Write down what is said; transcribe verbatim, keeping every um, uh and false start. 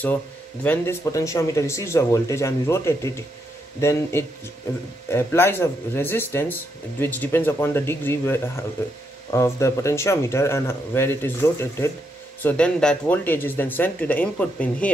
So when this potentiometer receives a voltage and we rotate it, then it applies a resistance which depends upon the degree where, of the potentiometer and where it is rotated. So then that voltage is then sent to the input pin here.